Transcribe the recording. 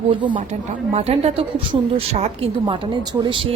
বলবো মাটনটা তো খুব সুন্দর স্বাদ, কিন্তু মাটনের ঝোলে সেই